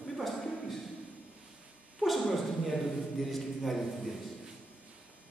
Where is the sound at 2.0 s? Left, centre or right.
Centre.